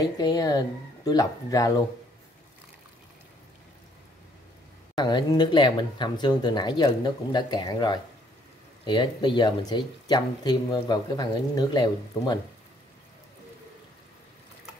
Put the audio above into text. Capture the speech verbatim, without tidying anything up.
Cái túi lọc ra luôn. Phần nước lèo mình hầm xương từ nãy giờ nó cũng đã cạn rồi. Thì bây giờ mình sẽ châm thêm vào cái phần nước lèo của mình.